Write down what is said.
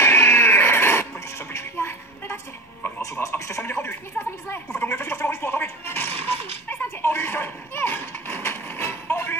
Prečo ste sem prišli? Ja, prepáčte. Varoval som vás, aby ste sem nechodili. Nechcela som nič zlé. Uvedomujete si, čo ste mohli spôsobiť? Prosím, prestaňte. Odíďte! Nie. Odíďte!